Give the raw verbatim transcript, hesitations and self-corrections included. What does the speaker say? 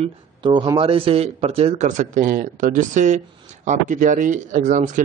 तो हमारे से परचेज कर सकते हैं, तो जिससे आपकी तैयारी एग्ज़ाम्स के।